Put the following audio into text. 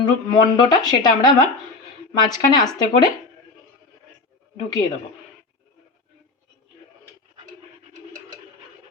মণ্ডটা সেটা আমরা আবার মাঝখানে আস্তে করে ঢুকিয়ে দেবো।